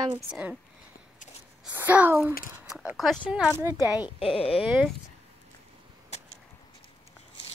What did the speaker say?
Soon. So, question of the day is,